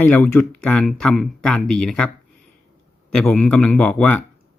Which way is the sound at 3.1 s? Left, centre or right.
Centre.